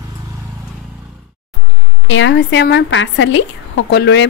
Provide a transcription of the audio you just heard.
এয়া হৈছে আমাৰ পাঁচআলি, সকলোৰে।